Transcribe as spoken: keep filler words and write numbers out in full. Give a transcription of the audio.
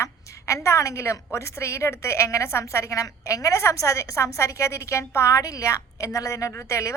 എന്താണെങ്കിലും ഒരു സ്ത്രീയുടെ അടുത്ത് എങ്ങനെ സംസാരിക്കണം, എങ്ങനെ സംസാരി സംസാരിക്കാതിരിക്കാൻ പാടില്ല എന്നുള്ളതിനൊരു തെളിവ്.